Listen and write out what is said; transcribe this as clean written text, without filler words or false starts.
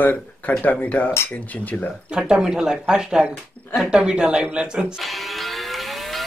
Khatta Meetha in Chinchilla. Khatta Meetha life. Hashtag Khatta Meetha life lessons.